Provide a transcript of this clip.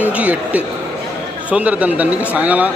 5/8 சுதந்திர தினத்தன்னைக்கு சாயங்காலம்.